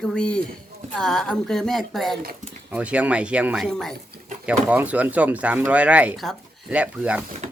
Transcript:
กวีอำเภอแม่แตง โอ้เชียงใหม่เชียงใหม่ เชียงใหม่ เจ้าของสวนส้ม300ไร่ ครับ และเผือก